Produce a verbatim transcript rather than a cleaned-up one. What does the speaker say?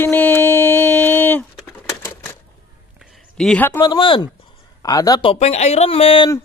Sini. Lihat teman-teman, ada topeng Iron Man.